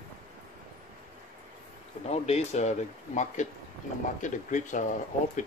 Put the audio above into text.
So nowadays, in the market, the grapes are all pretty.